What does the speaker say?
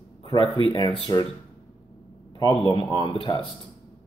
correctly answered problem on the test.